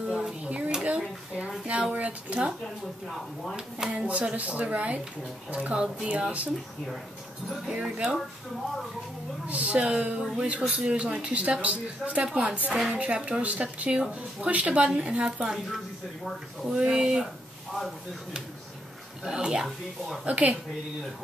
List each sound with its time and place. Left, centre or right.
0.1 s a sound: right
1.7 s speech: right
3.9 s speech: centre
7.7 s speech: centre
9.5 s speech: right
16.6 s speech: centre
19.2 s speech: centre
20.2 s speech: right